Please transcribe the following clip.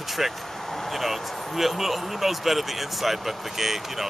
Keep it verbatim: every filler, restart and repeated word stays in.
Trick, you know, who, who, who knows better the inside but the gay, you know.